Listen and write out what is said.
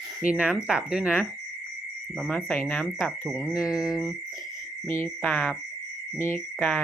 มีน้ำตับด้วยนะ มาม่าใส่น้ำตับถุงหนึ่ง มีตับ มีไก่